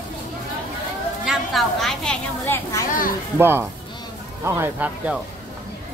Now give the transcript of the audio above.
ยามเช้าขายแพง ยามมื้อแลงขายถูก บ่ เอาให้ผักเจ้า